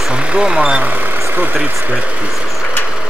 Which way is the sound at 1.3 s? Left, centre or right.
Right.